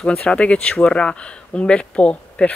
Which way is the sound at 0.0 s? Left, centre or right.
Centre.